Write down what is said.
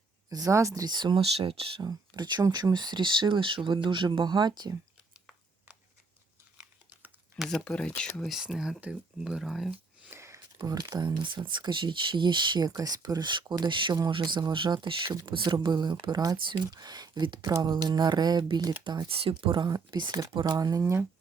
Заздрість сумасшедша. Причому чомусь рішили, що ви дуже багаті. Заперечую, весь негатив убираю. Повертаю назад. Скажіть, чи є ще якась перешкода, що може заважати, щоб зробили операцію, відправили на реабілітацію після поранення?